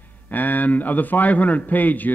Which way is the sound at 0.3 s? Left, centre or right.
Left.